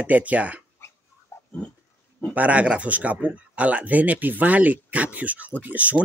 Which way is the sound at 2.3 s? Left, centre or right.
Right.